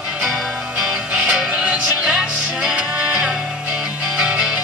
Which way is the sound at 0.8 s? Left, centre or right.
Centre.